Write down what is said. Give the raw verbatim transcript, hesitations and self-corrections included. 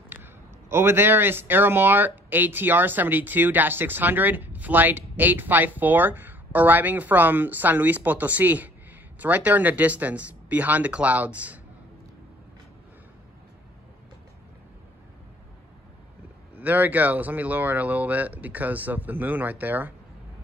Over there is Aeromar A T R seventy-two dash six hundred, flight eight five four, arriving from San Luis Potosi. It's right there in the distance, behind the clouds. There it goes. Let me lower it a little bit because of the moon right there.